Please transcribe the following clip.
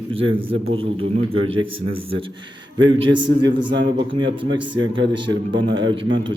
Üzerinizde bozulduğunu göreceksinizdir. Ve ücretsiz yıldızname bakımı yaptırmak isteyen kardeşlerim bana Ercüment Hoca.